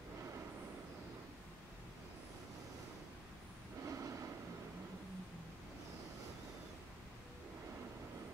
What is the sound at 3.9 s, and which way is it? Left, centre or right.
Train, right.